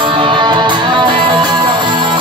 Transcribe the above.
(no speech)